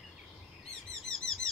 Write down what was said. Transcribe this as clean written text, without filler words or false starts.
(no speech)